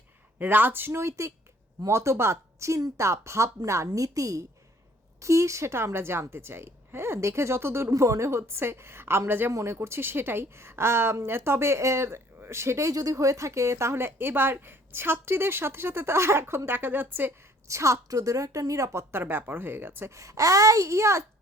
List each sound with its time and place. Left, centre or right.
0.3 s a woman's voice: right
3.8 s a woman's voice: right
9.5 s a woman's voice: right
17.7 s a woman's voice: right
20.1 s a woman's voice: right